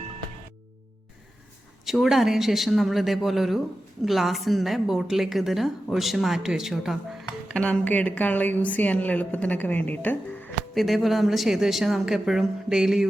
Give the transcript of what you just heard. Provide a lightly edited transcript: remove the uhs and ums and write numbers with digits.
ചൂടാറിയ ശേഷം നമ്മൾ ഇതേപോലെ ഒരു ഗ്ലാസിന്റെ ബോട്ടിലേക്ക് ഇതിന് ഒഴിച്ച് മാറ്റി വെച്ചു കേട്ടോ. കാരണം നമുക്ക് എടുക്കാനുള്ള യൂസ് ചെയ്യാനുള്ള എളുപ്പത്തിനൊക്കെ വേണ്ടിയിട്ട്. അപ്പോൾ ഇതേപോലെ നമ്മൾ ചെയ്ത് വെച്ചാൽ നമുക്ക് എപ്പോഴും ഡെയിലി.